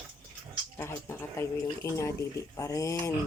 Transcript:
Kahit nakatayo yung ina, didi pa rin.